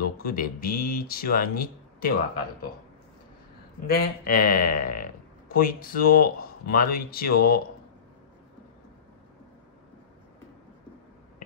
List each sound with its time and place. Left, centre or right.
0.0 s a man's voice: left
3.8 s a man's voice: left